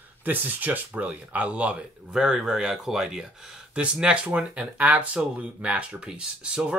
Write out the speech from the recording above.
This is just brilliant. I love it. Very, very cool idea. This next one, an absolute masterpiece.